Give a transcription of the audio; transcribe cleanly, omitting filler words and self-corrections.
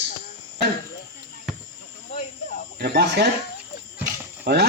In a basket. Wala.